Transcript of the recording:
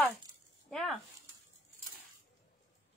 Rồi nhá.